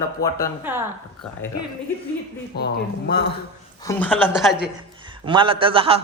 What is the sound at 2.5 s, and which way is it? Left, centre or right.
Speech, left.